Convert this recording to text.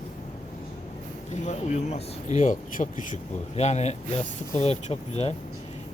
Bunlar uyulmaz. Yok, çok küçük bu. Yani yastık olarak çok güzel.